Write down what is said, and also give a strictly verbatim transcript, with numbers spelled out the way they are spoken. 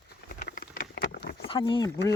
산이 물.